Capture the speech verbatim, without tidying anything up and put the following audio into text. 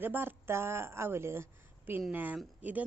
ഇത് ഭർത്ത അവല്. പിന്നെ ഇത്.